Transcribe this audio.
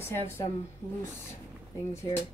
Just have some loose things here.